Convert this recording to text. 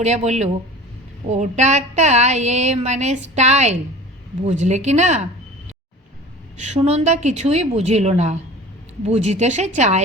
করিয়া বলল, ওটা একটা মানে স্টাইল, বুঝলে কি না? সুনন্দা কিছুই বুঝিল না, বুঝিতে সে চায়।